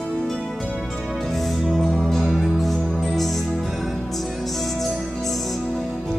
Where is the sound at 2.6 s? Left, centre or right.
Centre.